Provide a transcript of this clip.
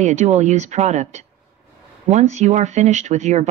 A dual-use product. Once you are finished with your